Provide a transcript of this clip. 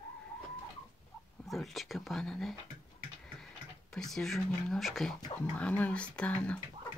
В Дольче Габбана, да? Посижу немножко, мамой устану.